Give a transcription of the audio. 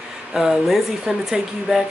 Lindsay finna take you back.